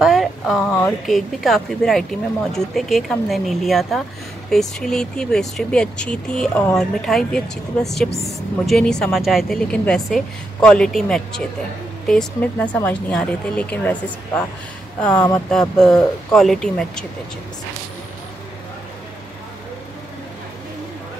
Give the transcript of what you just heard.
पर। और केक भी काफ़ी वैरायटी में मौजूद थे। केक हमने नहीं लिया था, पेस्ट्री ली थी, पेस्ट्री भी अच्छी थी और मिठाई भी अच्छी थी। बस चिप्स मुझे नहीं समझ आए थे, लेकिन वैसे क्वालिटी में अच्छे थे। टेस्ट में इतना समझ नहीं आ रहे थे, लेकिन वैसे मतलब क्वालिटी में अच्छे थे चिप्स।